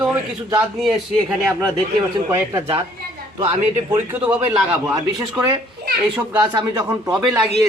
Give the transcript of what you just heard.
কিছু জাত নিয়ে এসেছি, এখানে আপনারা দেখতে পাচ্ছেন কয়েকটা জাত। তো আমি এটি পরীক্ষিতভাবে লাগাবো। আর বিশেষ করে এইসব গাছ আমি যখন টবে লাগিয়ে